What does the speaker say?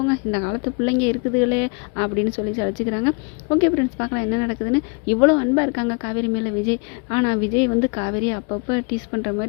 இந்த காலத்து பிள்ளைங்க இருக்குதுகளே அப்படின்னு சொல்லி சலிச்சுக்கிறாங்க. ஓகே ஃப்ரெண்ட்ஸ், பார்க்கலாம் என்ன நடக்குதுன்னு. இவ்வளோ அன்பாக இருக்காங்க காவேரி மேலே விஜய். ஆனால் விஜய் வந்து காவேரியை அப்பப்போ டீஸ் பண்ணுற மாதிரி.